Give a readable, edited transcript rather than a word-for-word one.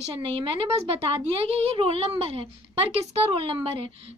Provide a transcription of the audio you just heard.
नहीं है, मैंने बस बता दिया कि ये रोल नंबर है, पर किसका रोल नंबर है।